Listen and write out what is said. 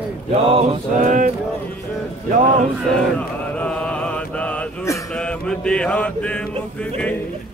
یا حسین، یا حسین۔ زہرا دا ظلم دی حد مک ڳئی۔